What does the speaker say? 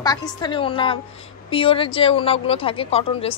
পাকিস্তানি ওনা, পিওরের যে ওনাগুলো থাকে কটন ড্রেস।